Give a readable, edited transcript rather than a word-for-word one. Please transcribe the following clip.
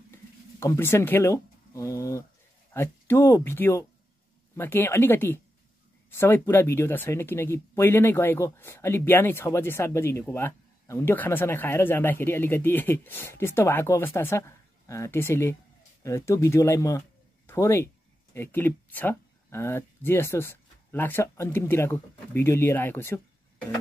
Competition खेल हो। त्यो भिडियोमा केही अलिकति सबै पुरा भिडियो त छैन, किनकि पहिले नै गएको, अलि बिहानै 6 बजे 7 बजे हिँडेको भए हुन्थ्यो, खानासाना खाएर जाँदाखेरि अलिकति त्यस्तो भएको अवस्था छ। त्यसैले त्यो भिडियोलाई म थोरै क्लिप छ जे जस्तो लाग्छ अन्तिमतिरको भिडियो लिएर आएको छु।